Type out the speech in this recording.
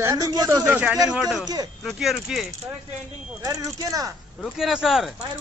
Standing photo sir. Standing photo. रुकिए रुकिए। अरे रुकिए ना, रुकिए ना सर।